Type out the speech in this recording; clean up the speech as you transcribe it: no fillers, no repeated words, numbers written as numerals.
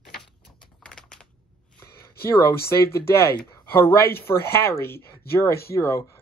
Hero saved the day. Hooray for Harry. You're a hero.